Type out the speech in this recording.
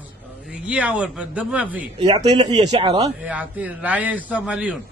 يجي أول الدم ما في. يعطي لحية شعر ها؟ يعطي لا يستوى مليون.